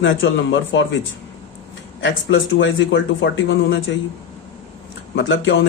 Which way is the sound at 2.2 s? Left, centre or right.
Left.